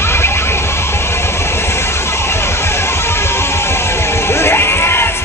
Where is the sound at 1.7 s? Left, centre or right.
Left.